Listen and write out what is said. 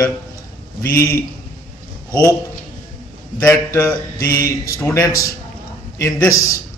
We hope that the students in this